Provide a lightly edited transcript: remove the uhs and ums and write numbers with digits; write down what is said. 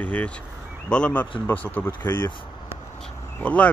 هيك، والله ما بتنبسط وبتكيف والله.